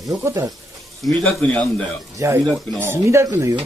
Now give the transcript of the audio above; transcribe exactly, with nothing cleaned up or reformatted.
横田。墨田区にあるんだよ。じゃあ墨田区の。墨田区の。